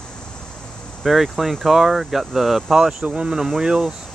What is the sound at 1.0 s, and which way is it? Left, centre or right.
Speech, centre.